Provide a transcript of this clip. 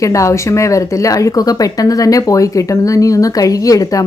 ആവശ്യമേ വരത്തില്ല. അഴുക്കൊക്കെ പെട്ടെന്ന് തന്നെ പോയി കിട്ടും. ഇനി ഒന്ന് കഴുകിയെടുത്താൽ.